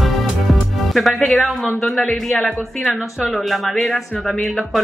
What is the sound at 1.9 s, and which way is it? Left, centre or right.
Speech, centre.